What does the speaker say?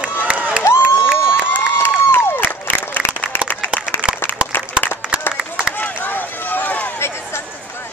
They just dumped his butt.